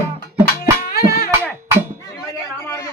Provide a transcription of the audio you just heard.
ஸ்ரீமதே.